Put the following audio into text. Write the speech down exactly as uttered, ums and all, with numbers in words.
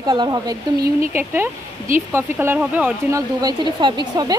Colour হবে, একদম unique একটা deep coffee colour হবে, original Dubai cherry fabrics হবে।